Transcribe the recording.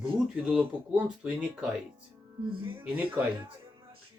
Блуд, ідолопоклонство і не кається. Мгм. І не кається.